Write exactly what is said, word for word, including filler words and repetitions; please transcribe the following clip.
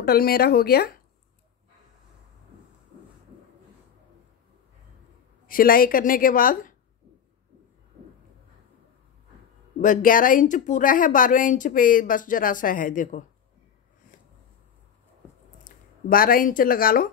Total मेरा हो गया। सिलाई करने के बाद ग्यारह इंच पूरा है, बारहवें इंच पे बस जरा सा है, देखो बारह इंच लगा लो।